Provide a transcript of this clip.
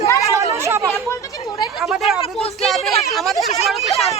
চলো সব আমাদের অগ্রদূত ক্লাবের, আমাদের শিশু ভারতীর।